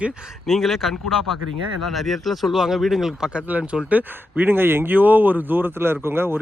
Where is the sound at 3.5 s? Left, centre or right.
Right.